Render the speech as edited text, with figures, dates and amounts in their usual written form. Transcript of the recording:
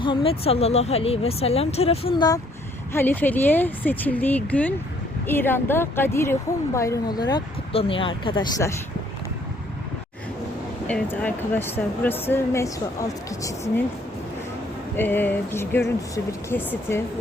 Muhammed sallallahu aleyhi ve sellem tarafından halifeliğe seçildiği gün İran'da Gadir-i Hum Bayramı olarak kutlanıyor arkadaşlar. Evet arkadaşlar, burası metro alt geçidinin bir görüntüsü, bir kesiti.